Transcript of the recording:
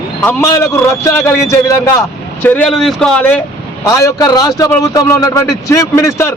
అమ్మాయిలకు రక్షణ కలిగించే విధంగా చర్యలు తీసుకోవాలి. ఆ యొక్క రాష్ట్ర ప్రభుత్వంలో ఉన్నటువంటి చీఫ్ మినిస్టర్.